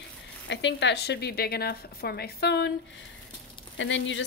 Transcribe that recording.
I think that should be big enough for my phone. And then you just